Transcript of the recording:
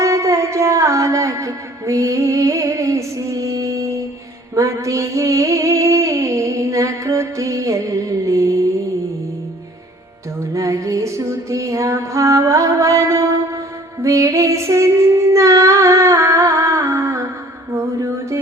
ಜಾಲಕ್ಕೆ ಬೀಳಿಸಿ ಮತಿಹೀನ ಕೃತಿಯಲ್ಲಿ ತೊಲಗಿಸುತಿಹ ಭಾವವನು ಬಿಡಿಸೆನ್ನ. ಗುರುದೇವ.